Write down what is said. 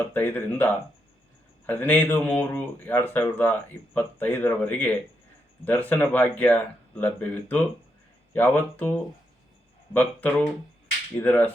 25ರಿಂದ 15/3/2025ರವರೆಗೆ ದರ್ಶನ ಭಾಗ್ಯ ಲಭ್ಯವಿದ್ದು, ಯಾವತ್ತೂ ಭಕ್ತರು ಇದರ.